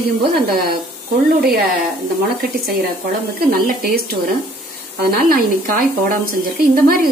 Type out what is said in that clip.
செய்யும்போது அந்த கொள்ளுடைய இந்த முளைக்கட்டி செய்யற குழம்புக்கு நல்ல டேஸ்ட் வரும். அதனால நான் இன்னைக்கு காய் போடாம செஞ்சிருக்கேன். இந்த மாதிரி.